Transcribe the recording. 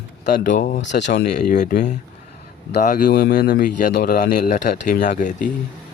သက်တော်16နှစ်အရွယ်တွင်သာကီဝင်မင်းသမီးယသောဓရာနှင့်လက်ထပ်ထိမ်းမြားခဲ့သည်။